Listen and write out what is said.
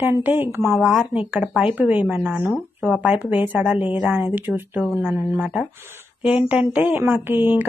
అంటే ఇంక మా వారిని ఇక్కడ పైపు వేయమన్నాను. సో ఆ పైపు వేసాడా లేదా అనేది చూస్తూ ఉన్నాను అనమాట. ఏంటంటే మాకు ఇంకా.